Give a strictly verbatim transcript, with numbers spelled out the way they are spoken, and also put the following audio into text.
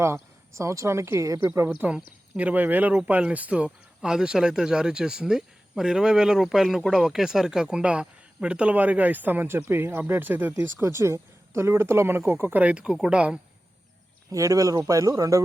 సంవత్సరానికి ఏపీ ప్రభుత్వం ఇరవై వేల రూపాయలను ఇస్తూ ఆదేశాలు అయితే జారీ చేసింది. మరి ఇరవై వేల రూపాయలను కూడా ఒకేసారి కాకుండా విడతల వారీగా ఇస్తామని చెప్పి అప్డేట్స్ అయితే తీసుకొచ్చి, తొలి విడతలో మనకు ఒక్కొక్క రైతుకు కూడా ఏడు వేల రూపాయలు, రెండో.